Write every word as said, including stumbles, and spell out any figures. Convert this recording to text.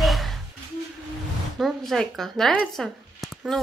Ну, зайка, нравится? Ну,